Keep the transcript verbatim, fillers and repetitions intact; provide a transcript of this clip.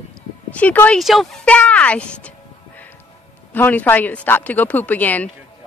She's going so fast. Pony's probably gonna stop to go poop again.